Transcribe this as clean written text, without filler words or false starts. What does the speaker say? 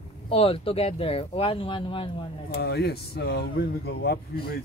All together. One, one, one, one. Like Yes, when we go up, we wait.